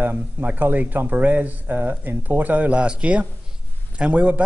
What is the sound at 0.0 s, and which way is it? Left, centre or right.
Speech, right.